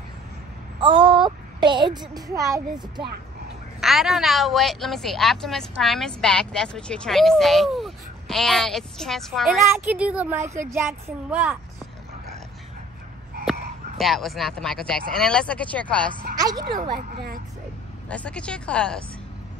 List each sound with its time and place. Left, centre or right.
0.7 s speech: centre
3.8 s a woman's voice: centre
13.5 s speech: centre
16.3 s speech: centre
16.9 s speech: right
18.0 s a woman's voice: centre